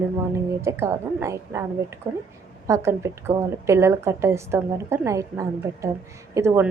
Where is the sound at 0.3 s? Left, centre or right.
Centre.